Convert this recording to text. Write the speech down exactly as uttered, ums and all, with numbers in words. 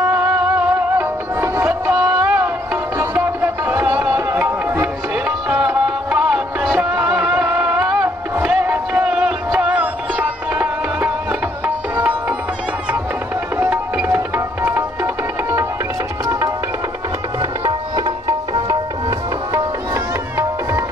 (no speech)